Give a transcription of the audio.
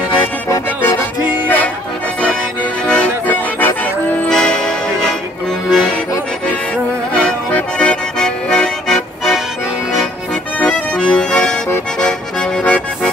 Desculpando a ousadia, essa menina é um desenho do céu que Deus pintou e eu colo pro céu.